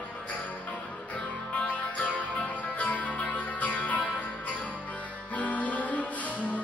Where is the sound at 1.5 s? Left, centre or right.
Left.